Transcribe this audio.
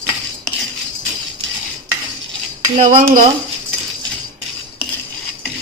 लवंग.